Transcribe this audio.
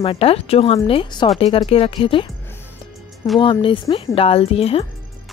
मटर जो हमने सौटे करके रखे थे वो हमने इसमें डाल दिए हैं।